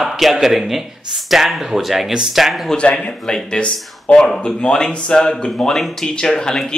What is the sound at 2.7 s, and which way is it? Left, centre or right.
A man's voice, left.